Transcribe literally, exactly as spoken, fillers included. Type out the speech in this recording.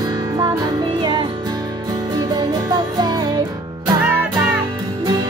Mamma mia, even if I say bye-bye.